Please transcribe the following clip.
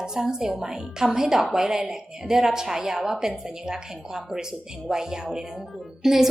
สร้างเซลล์ใหม่ทำให้ดอก White Lilac เนี่ยได้รับฉายาว่าเป็นสัญลักษณ์แห่งความบริสุทธิ์แห่งวัยเยาว์เลยนะคุณใน